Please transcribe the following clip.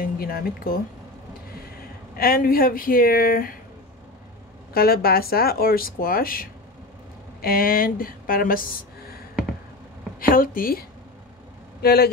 Yung ginamit ko. And we have here kalabasa or squash. And para mas healthy, lalagay